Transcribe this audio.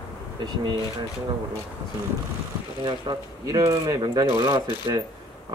열심히 할 생각으로 왔습니다. 그냥 딱 이름의 명단이 올라왔을 때.